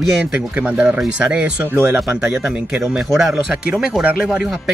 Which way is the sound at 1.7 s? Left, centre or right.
Right.